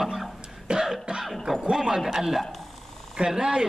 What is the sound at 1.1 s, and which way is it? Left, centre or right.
Music, right.